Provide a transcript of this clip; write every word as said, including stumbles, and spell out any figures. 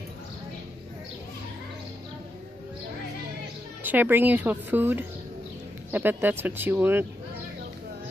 Should I bring you to food? I bet that's what you want.